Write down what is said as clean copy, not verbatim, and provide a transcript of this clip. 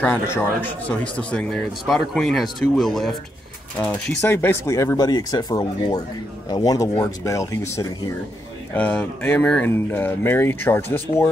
Trying to charge, so he's still sitting there. The Spider Queen has 2 will left. She saved basically everybody except for a warg. One of the wargs bailed. He was sitting here. Eomer and Mary charge this warg.